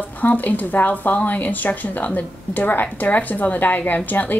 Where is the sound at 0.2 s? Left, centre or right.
Left.